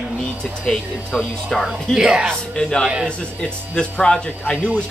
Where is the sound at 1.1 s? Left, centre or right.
Centre.